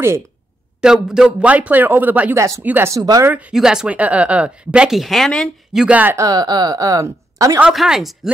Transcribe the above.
The white player over the black. You got Sue Bird, you got Becky Hammon, you got I mean, all kinds.